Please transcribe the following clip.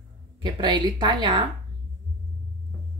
Que é pra ele talhar.